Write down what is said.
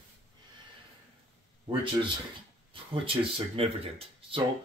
Which is significant. So